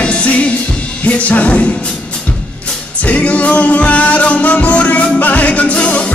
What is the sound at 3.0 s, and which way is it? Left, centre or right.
Music, left.